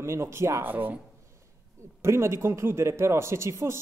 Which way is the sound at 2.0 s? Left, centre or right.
Right.